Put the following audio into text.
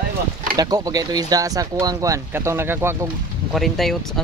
Dako pag ito isda sa kuang kuan. Katong nakakuha kog 48.